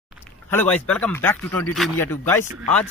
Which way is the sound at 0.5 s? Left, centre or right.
Centre.